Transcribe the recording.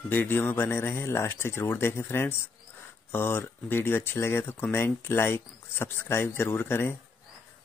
Video में बने रहें, लास्ट तक ज़रूर देखें फ्रेंड्स। और वीडियो अच्छी लगे तो comment, like, subscribe ज़रूर करें।